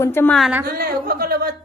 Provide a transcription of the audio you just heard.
ฝนจะมานะ นั่นแหละเขาก็เลยว่า